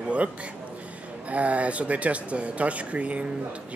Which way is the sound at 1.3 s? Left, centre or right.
Right.